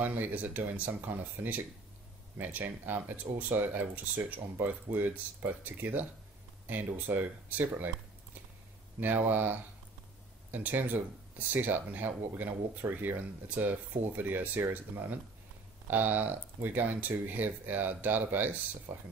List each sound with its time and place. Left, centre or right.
0.0 s speech: right
9.0 s speech: right